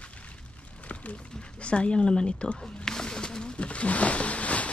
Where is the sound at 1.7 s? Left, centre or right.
Centre.